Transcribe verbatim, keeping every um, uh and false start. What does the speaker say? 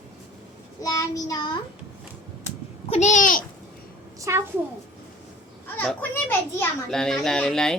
လာမီနော်ခုနှစ်ခြောက်ခုအဲ့ဒါခုနှစ်ပဲကြည့်ရမှာ လန်လေးလန်လေးလန်။